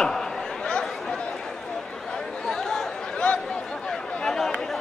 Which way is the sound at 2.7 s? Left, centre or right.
Centre.